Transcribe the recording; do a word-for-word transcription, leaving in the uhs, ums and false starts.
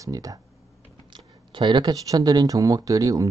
자, 이렇게 추천드린 종목들이